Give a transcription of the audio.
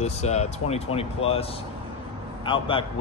This 2020 plus Outback.